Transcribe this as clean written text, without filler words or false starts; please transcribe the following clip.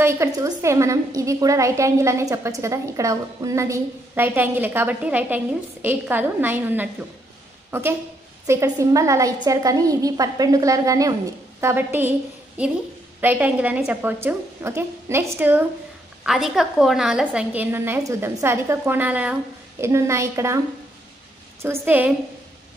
So ఇక్కడ చూస్తే మనం ఇది కూడా రైట్ యాంగిల్ అనే చెప్పొచ్చు కదా. ఇక్కడ ఉన్నది రైట్ యాంగిలే కాబట్టి రైట్ యాంగిల్స్ 8 కాదు 9 ఉన్నట్లు. ఓకే, సో ఇక్కడ సింబల్ అలా ఇచ్చారు కానీ ఇది పర్పెండిక్యులర్గానే ఉంది కాబట్టి ఇది రైట్ యాంగిల్ అనే చెప్పవచ్చు. ఓకే, నెక్స్ట్ అధిక కోణాల సంఖ్య ఎన్ని ఉన్నాయో చూద్దాం. సో అధిక కోణాల ఎన్ని ఉన్నాయి ఇక్కడ చూస్తే